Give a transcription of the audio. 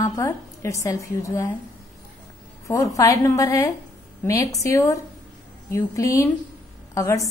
पर itself use हुआ है। 4-5 नंबर है, make sure you clean our।